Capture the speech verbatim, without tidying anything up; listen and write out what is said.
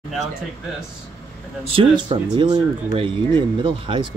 Now take this, and then this Students from gets inserted. Leland Gray Union Middle High School.